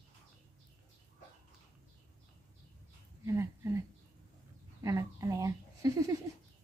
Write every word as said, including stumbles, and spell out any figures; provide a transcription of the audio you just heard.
Ăn nè, ăn nè. Ăn nè, ăn này ăn.